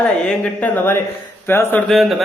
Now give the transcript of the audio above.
என்கிட்ட இந்த மாதிரி பேசுறது, இந்த.